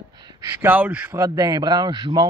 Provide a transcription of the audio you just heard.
Je cale, je frotte d'un branche, je monte.